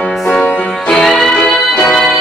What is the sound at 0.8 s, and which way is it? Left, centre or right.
Music, centre.